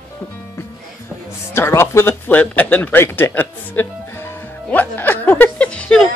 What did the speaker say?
Start off with a flip and then break dance. What? Where did you